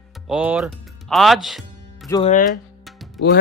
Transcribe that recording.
और आज जो है वो है।